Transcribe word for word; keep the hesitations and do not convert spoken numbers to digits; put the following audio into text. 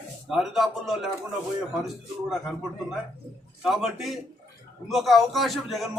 దరిదాపుల్లో లేకుండా పోయే పరిస్థితులు కూడా కనపడుతున్నాయి. కాబట్టి ఇంకొక అవకాశం జగన్మోహన్.